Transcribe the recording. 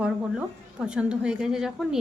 বর বললো পছন্দ হয়ে গেছে যখন।